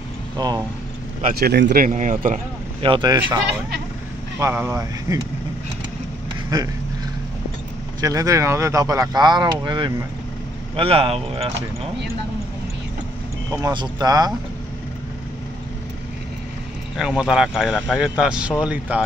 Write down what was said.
Oh, la chilindrina ahí atrás. Ya ustedes saben. Páralo ahí. Chilindrina, no te tapa la cara, porque dime. ¿Verdad? Porque así, ¿no? Y anda como con miedo. Como asustada. Mira cómo está la calle. La calle está solitaria.